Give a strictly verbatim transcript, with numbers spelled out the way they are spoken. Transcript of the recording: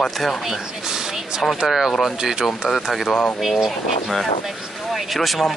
같아요. 네. 삼월달이라 그런지 좀 따뜻하기도 하고, 네. 히로시마.